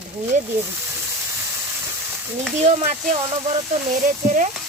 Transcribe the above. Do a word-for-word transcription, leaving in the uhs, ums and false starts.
ধুয়ে দিয়ে দিচ্ছি। মিডিয়াম আঁচে অনবরত নেড়ে চেড়ে।